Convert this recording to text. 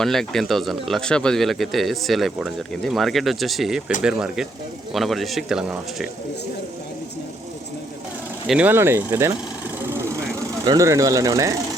1,10,000, 1,10,000కైతే sale అయిపోవడం జరిగింది. Market వచ్చేసి Pebbair market, Wanaparthy district, Telangana state. ఎన్ని వాళ్ళు ఉన్నాయి పెద్దనా? రెండు రెండు వాళ్ళనే ఉన్నాయి.